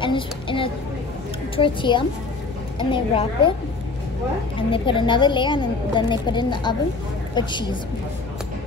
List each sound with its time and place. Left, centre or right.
0.0 s a sound: centre
1.6 s a woman's voice: centre
4.6 s a woman's voice: centre